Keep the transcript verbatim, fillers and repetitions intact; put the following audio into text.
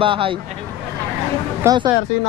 Bahay. Ikaw sir, sino?